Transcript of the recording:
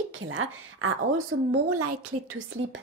Particular are also more likely to sleep.